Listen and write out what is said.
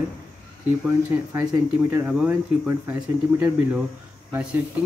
3.5 cm above and 3.5 cm below. Bisecting.